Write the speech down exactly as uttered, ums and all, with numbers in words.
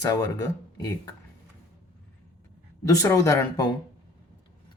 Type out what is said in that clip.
वर्ग एक. दुसरं उदाहरण पाहू.